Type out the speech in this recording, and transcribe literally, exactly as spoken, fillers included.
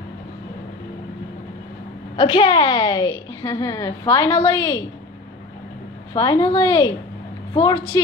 Okay, finally, finally, forty.